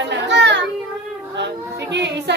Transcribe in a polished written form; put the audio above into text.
Sige, isa.